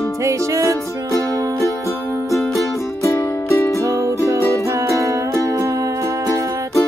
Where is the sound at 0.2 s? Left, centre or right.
Right.